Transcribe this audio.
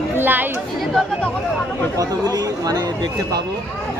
Live. তো কতগুলি মানে দেখতে পাবো।